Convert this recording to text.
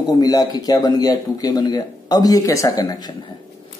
को मिला के क्या बन गया, 2K बन गया। अब ये कैसा कनेक्शन है?